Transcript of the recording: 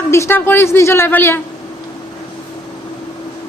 Disturb করিস নি, চলে পালিয়ে।